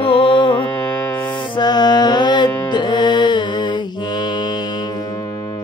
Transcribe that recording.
सद ही।